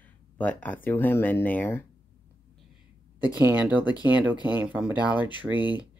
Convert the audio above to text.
But I threw him in there. The candle came from a Dollar Tree.